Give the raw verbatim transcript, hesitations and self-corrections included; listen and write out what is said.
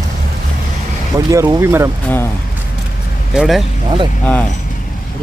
വലിയ റൂബി മരം. ആ, എവിടെ? ആ.